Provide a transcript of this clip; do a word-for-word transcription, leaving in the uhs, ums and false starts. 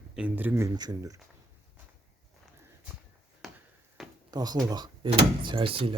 Endirim mümkündür. Daxil olaq evin içərisi ilə.